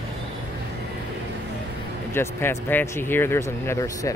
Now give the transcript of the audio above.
And just past Banshee here, there's another set